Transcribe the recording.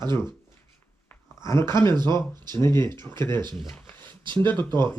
아주 아늑하면서 진액이 좋게 되어 있습니다. 침대도 또.